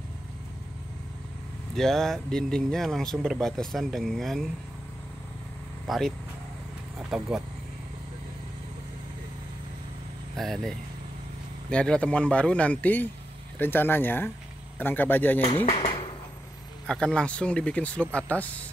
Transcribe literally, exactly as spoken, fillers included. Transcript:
Dia dindingnya langsung berbatasan dengan parit atau got. Nah, ini. Ini adalah temuan baru. Nanti rencananya rangka bajanya ini akan langsung dibikin slope atas.